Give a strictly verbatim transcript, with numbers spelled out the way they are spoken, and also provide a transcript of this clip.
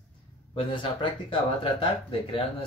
Pues nuestra práctica va a tratar de crear.